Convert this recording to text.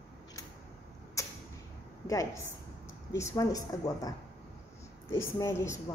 Guys, this one is aguaba. The smell is wow.